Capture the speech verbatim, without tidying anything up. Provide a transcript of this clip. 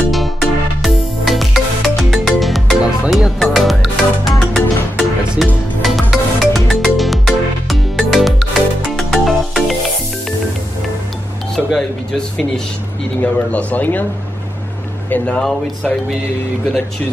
Lasagna time. Let's see. So guys, we just finished eating our lasagna, and now it's like we're gonna choose.